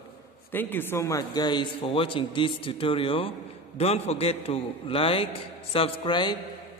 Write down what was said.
Thank you so much guys for watching this tutorial. Don't forget to like, subscribe.